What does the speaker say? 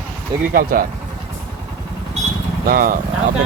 Agriculture না আপনি?